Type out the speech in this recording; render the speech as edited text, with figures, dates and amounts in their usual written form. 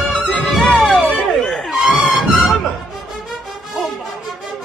Sirineo. Ama.